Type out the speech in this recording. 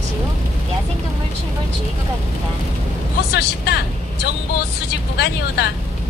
후 야생동물 출몰 주의 구간입니다. 헛솔 식당 정보 수집 구간이오다.